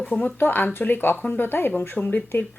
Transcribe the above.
সার্বভৌমত্ব, আঞ্চলিক অখণ্ডতা এবং সমৃদ্ধির।